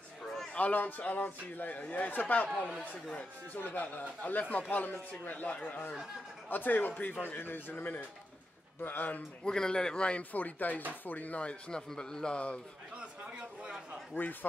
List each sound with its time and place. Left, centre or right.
0.2 s a sound: centre
0.5 s a man's voice: left
6.5 s a man's voice: left
7.3 s a man's voice: left
9.4 s a man's voice: centre
10.3 s a man's voice: left
12.9 s a sound: right
14.2 s a man's voice: left